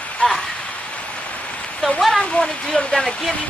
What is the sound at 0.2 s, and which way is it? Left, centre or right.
Speech, left.